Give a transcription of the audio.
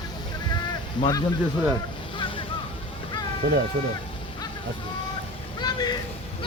মাঝখান দিয়ে সরে আয়, সরে আয়, সরে আয়। আসবে।